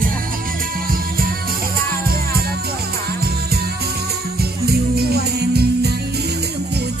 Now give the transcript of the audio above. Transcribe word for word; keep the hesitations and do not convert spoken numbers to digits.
อยู่แห่งไหนเมื่อพูด